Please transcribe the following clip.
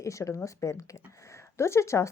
і ширину спинки. Дуже часто.